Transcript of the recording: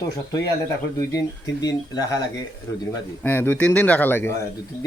তো শক্ত হয়ে আলে তারপর 2 দিন 3 দিন রাখা লাগে রোদের মাঝে। হ্যাঁ, 2-3 দিন রাখা লাগে। হ্যাঁ, 2-3 দিন।